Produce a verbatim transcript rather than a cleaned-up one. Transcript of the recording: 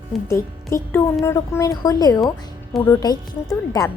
দেখতে একটু অন্যরকমের হলেও পুরোটাই কিন্তু ডাব।